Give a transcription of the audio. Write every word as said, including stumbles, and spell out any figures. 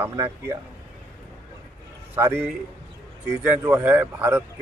सामना किया। सारी चीज़ें जो है भारत के।